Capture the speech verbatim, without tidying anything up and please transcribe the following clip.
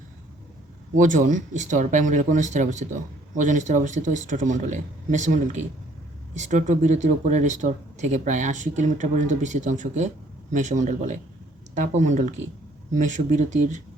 Ozone স্তর বায়ুমণ্ডলের কোন স্তরে অবস্থিত? ওজোন স্তর অবস্থিত স্ট্রেটোমণ্ডলে। মেসোমণ্ডল কি? স্ট্রেটো বিরতির উপরের স্তর থেকে প্রায় আশি কিলোমিটার পর্যন্ত বিস্তৃত অংশকে মেসোমণ্ডল বলে। তাপমণ্ডল কি? মেসোবিরতির।